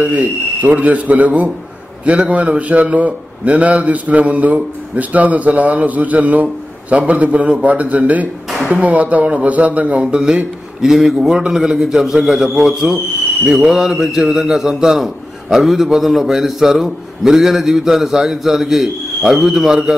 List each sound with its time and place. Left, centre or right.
0.0 s a man's voice: right
10.1 s a man's voice: centre